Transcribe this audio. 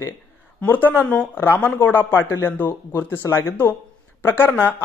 ಮೃತನನ್ನು ರಾಮನಗೌಡ ಪಾಟೀಲ್ ಎಂದು ಗುರುತಿಸಲಾಗಿದ್ದು, ಪ್ರಕರಣ.